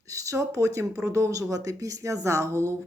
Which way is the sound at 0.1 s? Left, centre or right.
Right.